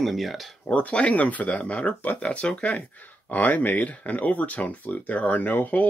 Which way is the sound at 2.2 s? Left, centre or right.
Left.